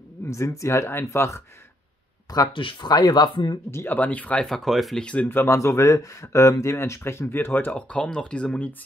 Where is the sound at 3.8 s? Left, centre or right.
Left.